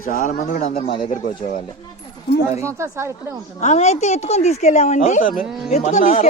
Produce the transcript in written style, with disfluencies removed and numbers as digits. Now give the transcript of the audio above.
చాలా మంది కూడా అందరు మా దగ్గరకు వచ్చేవాళ్ళు. మరి ఆమె అయితే ఎత్తుకొని తీసుకెళ్ళామండి, ఎత్తుకొని.